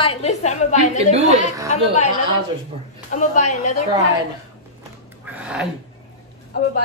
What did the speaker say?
Listen, I'm gonna buy another pack. I'm gonna buy another. I'm gonna buy another pack. I'm gonna buy.